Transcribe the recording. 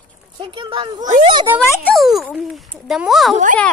О, давайте дамо оце.